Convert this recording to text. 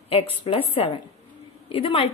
X plus 7. ഇത്.